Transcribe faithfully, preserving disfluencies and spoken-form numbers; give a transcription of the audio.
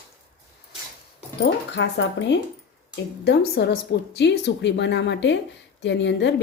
તો ખાસ આપણે એકદમ સરસ પોચી સુખડી બનાવવા માટે તેની અંદર.